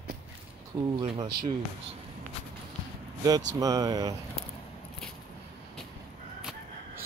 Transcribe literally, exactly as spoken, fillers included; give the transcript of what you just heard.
Cool in my shoes. That's my uh,